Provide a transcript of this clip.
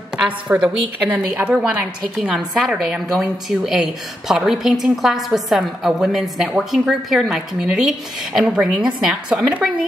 Us for the week. And then the other one I'm taking on Saturday, I'm going to a pottery painting class with a women's networking group here in my community, and we're bringing a snack. So I'm gonna bring these.